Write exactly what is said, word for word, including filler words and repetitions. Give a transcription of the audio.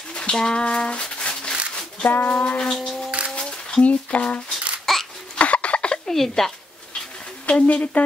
だーだー、見えた。見えた。トンネルトン。